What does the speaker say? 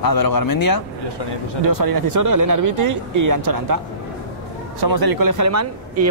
Álvaro Garmendia. Yo soy Cisoro, Elena Arbiti y Ancho Lanta. Somos del Colegio Alemán y